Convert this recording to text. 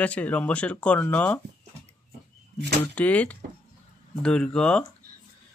আছে, রম্বসের কর্ণ দুটির দৈর্ঘ্য।